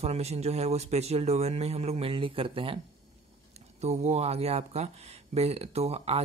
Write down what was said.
Transformation जो है वो स्पेशियल डोमेन में हम लोग मेनली करते हैं। तो वो आ गया आपका। तो आज।